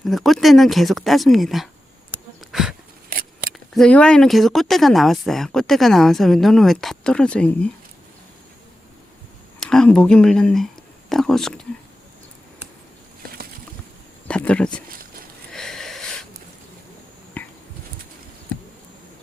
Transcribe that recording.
그래서 꽃대는 계속 따줍니다. 그래서 이 아이는 계속 꽃대가 나왔어요. 꽃대가 나와서 너는 왜 다 떨어져 있니? 아, 목이 물렸네. 따가워 죽겠네. 다 떨어지네.